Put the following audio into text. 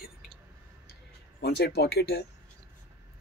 One side pocket है।